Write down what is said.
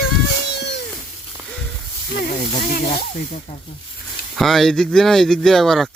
হ্যাঁ, এদিক দিয়ে না, এদিক দিয়ে একবার রাখতে।